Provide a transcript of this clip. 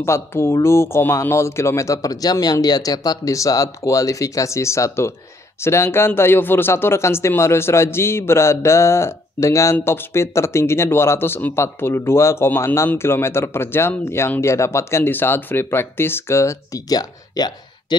240,0 km per jam yang dia cetak di saat kualifikasi 1. Sedangkan Taiyo Furusato rekan tim Mario Suraji berada dengan top speed tertingginya 242,6 km per jam yang dia dapatkan di saat free practice ketiga. Ya.